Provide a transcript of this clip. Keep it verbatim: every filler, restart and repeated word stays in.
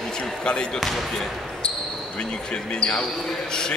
Liczył w kalejdoskopie. Wynik się zmieniał. trzy.